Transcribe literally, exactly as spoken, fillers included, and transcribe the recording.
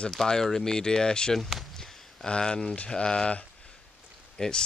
Of bioremediation, and uh, it's